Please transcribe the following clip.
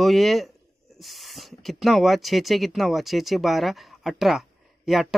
तो ये कितना हुआ, 6 6 कितना हुआ, 6 6 12 18, ये 18।